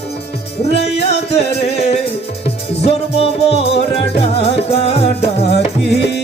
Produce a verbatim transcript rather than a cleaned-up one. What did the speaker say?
রাইয়া রে জন্ম মোর ডাকা ডাকি।